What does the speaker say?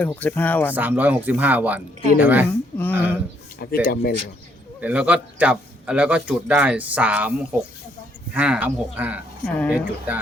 65 วัน 365 วัน ตีหนึ่ง ใช่ไหม อืม เออ อ่ะคือจำแม่นเลย เดี๋ยวเราก็จับแล้วก็จุดได้365 365 เดี๋ยวจุดได้